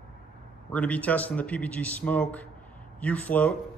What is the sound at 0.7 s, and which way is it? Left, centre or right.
Speech, centre.